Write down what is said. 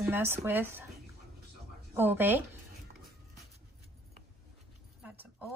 Mess with Old Bay. Add some Old.